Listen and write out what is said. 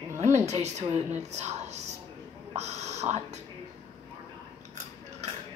Lemon taste to it, and it's hot.